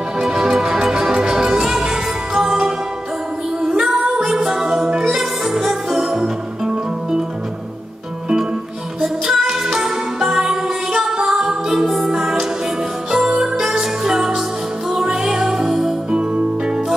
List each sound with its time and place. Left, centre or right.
0.3 s music: centre
4.4 s music: centre
9.0 s music: centre
16.1 s music: right